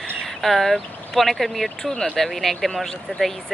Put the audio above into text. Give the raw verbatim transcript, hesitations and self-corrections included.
E, ponekad mi je čudno da vi negde možete da izađete.